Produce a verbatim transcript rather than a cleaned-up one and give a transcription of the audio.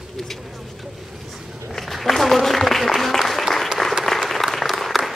Por favor, un fuerte aplauso.